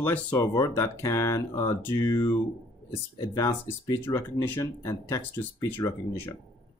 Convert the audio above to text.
Server that can do advanced speech recognition and text-to-speech recognition.